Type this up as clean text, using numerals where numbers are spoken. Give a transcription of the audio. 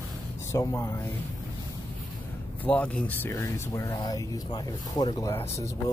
So my vlogging series where I use my recorder glasses will